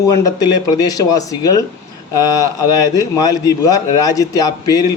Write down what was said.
ഭൂഖണ്ഡത്തിലെ പ്രദേശവാസികൾ, അതായത് മാലദ്വീപുകാർ, രാജ്യത്തെ ആ പേരിൽ.